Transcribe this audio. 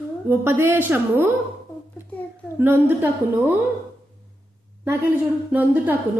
ఉపదేశము నొందుటకును, నాకెళ్ళి చూడు, నొందుటకును.